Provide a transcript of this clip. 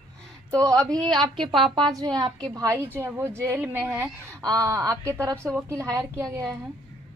तो अभी आपके पापा जो है, आपके भाई जो है वो जेल में है। आपके तरफ से वकील हायर किया गया है?